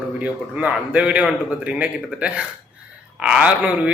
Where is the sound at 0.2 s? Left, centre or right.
Right.